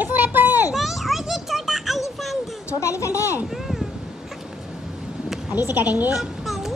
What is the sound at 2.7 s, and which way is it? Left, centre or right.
Speech, left.